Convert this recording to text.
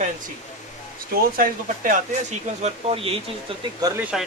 Fancy stole size दुपट्टे आते हैं सीक्वेंस वर्क पर, और यही चीज चलती है गर्लिश।